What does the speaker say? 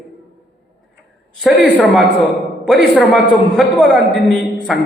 शरीरश्रमाचं, परिश्रमाचं महत्त्व गांधींनी सांगितलं.